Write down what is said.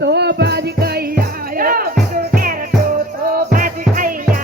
તો ભાજી ખાઈ આયો. વિદુર ઘેર ગયો તો ભાજી ખાઈ.